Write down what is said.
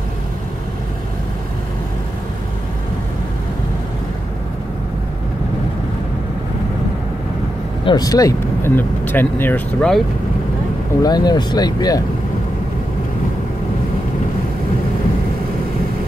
They're asleep in the tent nearest the road. All laying there asleep, yeah.